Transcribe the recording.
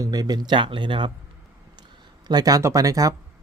ในเบญจะเลยนะครับ รายการต่อไปนะครับ